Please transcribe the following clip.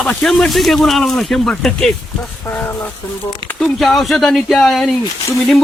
बाबा, 100% गुण आला मला, 100%. तुमच्या औषधाने त्या आणि तुम्ही लिंबू.